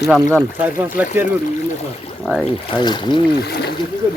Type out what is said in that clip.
যান যান। 4-5 লাখ টাকার গরু। I high রি।